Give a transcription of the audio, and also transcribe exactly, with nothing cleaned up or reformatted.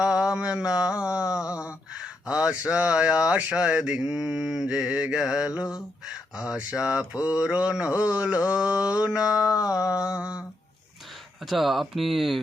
না। আশায় আশায় দিন যে গেল, আশা পূরণ হলো না। আচ্ছা, আপনি।